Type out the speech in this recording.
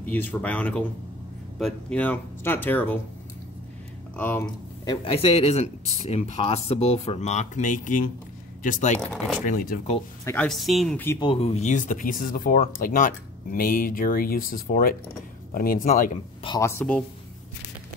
Used for Bionicle. But, you know, it's not terrible. I say it isn't impossible for MOC making, just, like, extremely difficult. Like, I've seen people who use the pieces before, like, not major uses for it, but I mean, it's not, like, impossible.